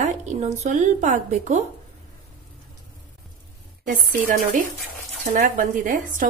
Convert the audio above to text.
ಇನ್ನೊಂದು ಸ್ವಲ್ಪ ಆಗ್ಬೇಕು. ಎಸ್, ಈಗ ನೋಡಿ ಚೆನ್ನಾಗಿ ಬಂದಿದೆ. ಸ್ಟವ್.